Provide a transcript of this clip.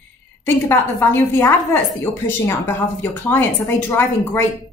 Think about the value of the adverts that you're pushing out on behalf of your clients. Are they driving great